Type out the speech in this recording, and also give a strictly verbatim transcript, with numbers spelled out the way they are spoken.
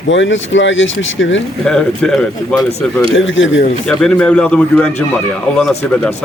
Boynuz kulağa geçmiş gibi. Evet, evet. Maalesef öyle. Tebrik ediyoruz. Ya benim evladımı güvencim var ya. Allah nasip ederse.